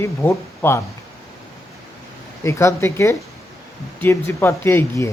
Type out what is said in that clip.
Vote পান। এখান থেকে টিএমসি প্রার্থী এগিয়ে।